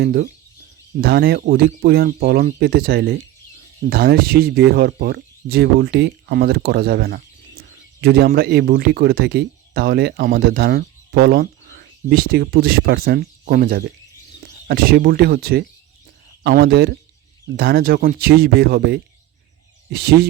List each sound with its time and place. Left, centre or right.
0.0 s speech: right